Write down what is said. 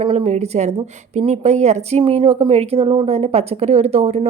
മേടിച്ചായിരുന്നു. പിന്നെ ഇപ്പം ഈ ഇറച്ചിയും മീനും ഒക്കെ മേടിക്കുന്നുള്ളത് കൊണ്ട് തന്നെ പച്ചക്കറി ഒരു തോരനോ.